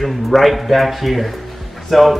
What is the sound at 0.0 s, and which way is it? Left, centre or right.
A man's voice, centre.